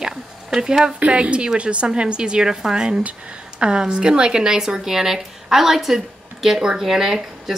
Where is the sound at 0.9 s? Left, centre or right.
Right.